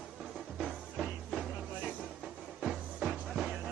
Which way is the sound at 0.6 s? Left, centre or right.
Centre.